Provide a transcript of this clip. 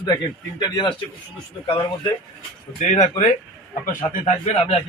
দেখেন তিনটা ডিজাইন আসছে খুব সুন্দর সুন্দর কালারের মধ্যে। তো দেরি না করে আপনার সাথে থাকবেন। আমি।